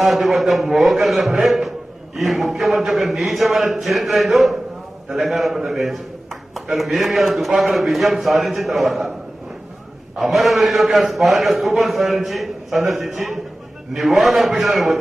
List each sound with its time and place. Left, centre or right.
0.0 s a man's voice: centre
10.1 s a man's voice: centre